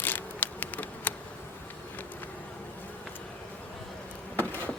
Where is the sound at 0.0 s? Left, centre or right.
Left.